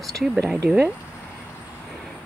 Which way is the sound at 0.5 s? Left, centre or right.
Centre.